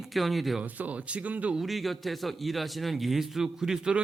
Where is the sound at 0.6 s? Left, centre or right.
Right.